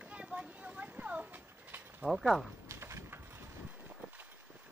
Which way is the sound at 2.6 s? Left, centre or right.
Right.